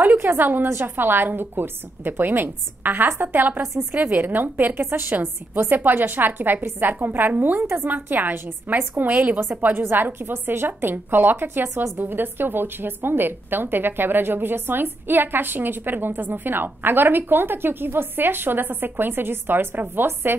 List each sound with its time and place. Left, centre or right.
0.0 s a woman's voice: right
9.6 s a woman's voice: right